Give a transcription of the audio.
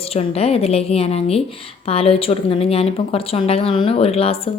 വെച്ചിട്ടുണ്ട്. ഇതിലേക്ക് ഞാനാണെങ്കിൽ പാലൊഴിച്ച് കൊടുക്കുന്നുണ്ട്. ഞാനിപ്പം കുറച്ച് ഉണ്ടാക്കുന്നതുകൊണ്ട് ഒരു ഗ്ലാസ്.